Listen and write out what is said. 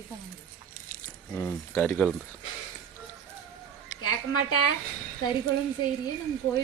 கறி குழம்பு. கேட்க மாட்டேன். கறி குழம்பு செய்யறியே நம்ம கோயில்.